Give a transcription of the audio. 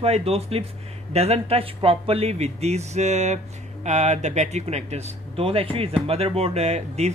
Why those clips doesn't touch properly with these the battery connectors. Those actually is the motherboard. These.